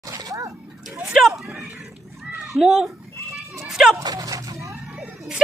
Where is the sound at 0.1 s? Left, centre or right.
Right.